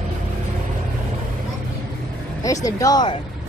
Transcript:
Here's the door.